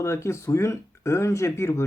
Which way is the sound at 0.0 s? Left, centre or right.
Left.